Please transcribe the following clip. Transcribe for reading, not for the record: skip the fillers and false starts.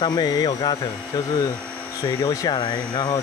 上面也有 gutter，就是水流下来，然后。